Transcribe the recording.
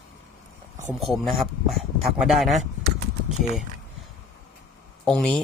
คมๆนะครับมาทักมาได้นะ โอเค องค์นี้